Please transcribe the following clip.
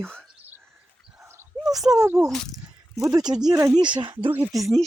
Ну, слава Богу, будуть одні раніше, другі пізніше.